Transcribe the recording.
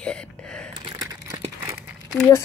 Yes.